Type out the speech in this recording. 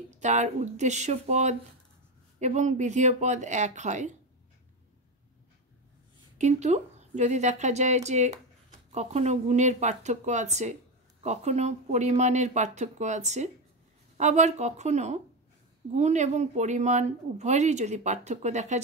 তার উদ্দেশ্য পদ এবং বিধেয় পদ এক হয়, কিন্তু যদি দেখা যায় যে কখনো গুণের পার্থক্য আছে, কখনো পরিমাণের পার্থক্য আছে, আবার কখনো গুণ এবং পরিমাণ উভয়েরই যদি পার্থক্য দেখা।